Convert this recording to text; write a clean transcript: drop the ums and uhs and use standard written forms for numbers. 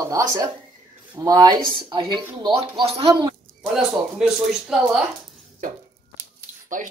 Certo? Mas a gente no norte gostava muito. Olha só, começou a estralar. Tá.